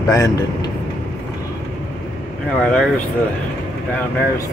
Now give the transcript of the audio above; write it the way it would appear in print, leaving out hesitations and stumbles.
Abandoned. Anyway, down there's